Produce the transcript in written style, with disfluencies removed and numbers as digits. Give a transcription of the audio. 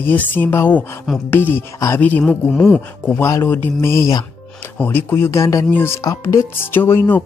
Yeesimbawo mu 2021 ku bwa Lord Mayor. Oli ku Uganda News Updates, ky'oba olina.